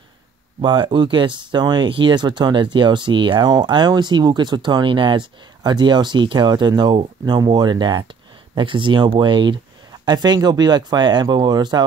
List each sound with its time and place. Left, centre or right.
0.6 s speech: centre